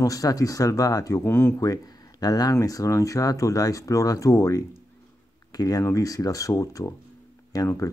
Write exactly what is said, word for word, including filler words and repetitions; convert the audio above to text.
Stati salvati o comunque l'allarme è stato lanciato da esploratori che li hanno visti là sotto e hanno per